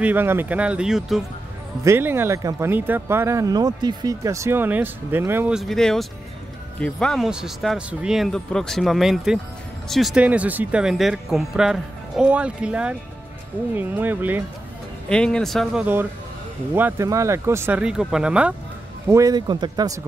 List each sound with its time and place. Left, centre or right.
0.0 s speech: centre
15.0 s speech: centre